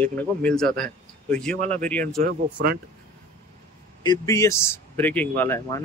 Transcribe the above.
देखने को मिल जाता है। तो ये वाला वेरिएंट जो है वो front ABS braking वाला है, माने।